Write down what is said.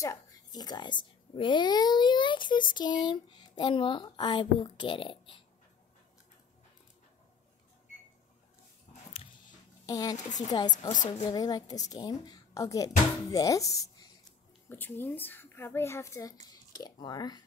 So, if you guys really like this game, then, well, I will get it. And if you guys also really like this game, I'll get this, which means I'll probably have to get more.